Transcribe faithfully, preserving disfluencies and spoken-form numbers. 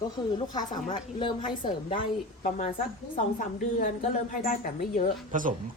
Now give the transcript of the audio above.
ก็คือลูกค้าสามารถเริ่มให้เสริมได้ประมาณสักสองสามเดือน ก็เริ่มให้ได้แต่ไม่เยอะ ผสม